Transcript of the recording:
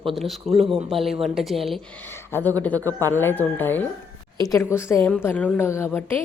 పొద్దున స్కూల్లో పంపాలి, వంట చేయాలి, అదొకటి ఇదొక పనులు అయితే ఉంటాయి. ఇక్కడికి వస్తే ఏం పనులు ఉండవు కాబట్టి.